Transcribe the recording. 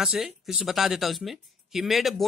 से फिर से बता देता हूं इसमें, he made.